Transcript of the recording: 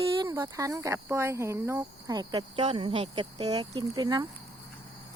นบ่ทันกะปล่อยให้นก ให้กระจ้อน ให้กระแตกินไปนำ